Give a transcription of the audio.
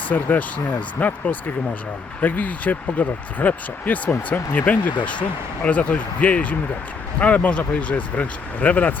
Serdecznie z nad Polskiego Morza. Jak widzicie, pogoda trochę lepsza. Jest słońce, nie będzie deszczu, ale za to wieje zimny wiatr. Ale można powiedzieć, że jest wręcz rewelacyjnie.